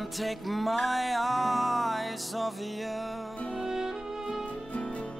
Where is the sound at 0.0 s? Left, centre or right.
Centre.